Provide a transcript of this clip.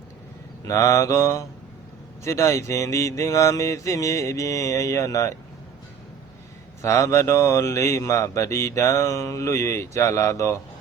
Nāgo စစ်တိုက်ဆင်သည် saṅgāme စစ်မြေအပြင်အရပ်၌ sāpato လေးမှ patitaṃ လွတ်၍ကျလာသော။